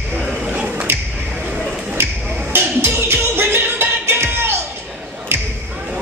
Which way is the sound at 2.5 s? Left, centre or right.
Right.